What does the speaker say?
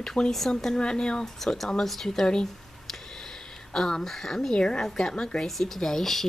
20 something right now, so it's almost 2:30. I'm here. I've got my Graycee today. She